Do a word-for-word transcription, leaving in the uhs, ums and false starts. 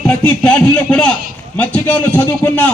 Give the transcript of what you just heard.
ప్రతి పేటలో కూడా మత్స్యకారులు చదువుకున్న.